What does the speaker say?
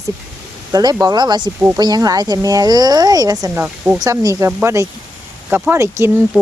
ก็เลยบอกลาวว่าสิปลูกไปหยังหลายแท้แม่เอ้ย ว่าซั่นดอก ปลูกส่ำนี้ก็บ่ได้ ก็พอได้กิน ปลู